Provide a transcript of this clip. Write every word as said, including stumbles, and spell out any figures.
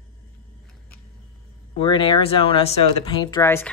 We're in Arizona, so the paint dries.